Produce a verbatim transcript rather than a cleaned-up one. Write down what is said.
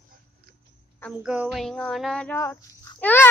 I'm going on a dog.